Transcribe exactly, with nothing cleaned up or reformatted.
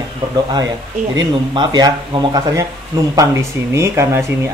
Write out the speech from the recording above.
Berdoa ya. Iya. Jadi num- maaf ya, ngomong kasarnya numpang di sini karena sini.